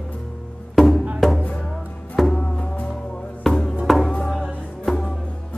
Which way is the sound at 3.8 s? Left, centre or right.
Centre.